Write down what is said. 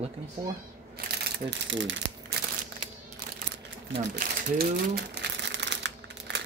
Looking for? Let's see. Number 2.